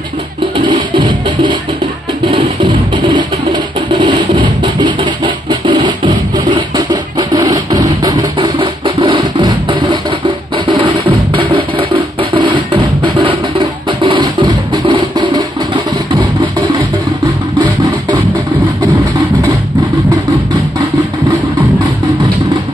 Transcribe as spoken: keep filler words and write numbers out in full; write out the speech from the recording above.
(no speech)